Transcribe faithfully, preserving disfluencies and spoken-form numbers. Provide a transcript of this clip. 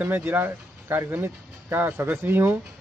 मैं जिला कार्य समिति का सदस्य भी हूँ।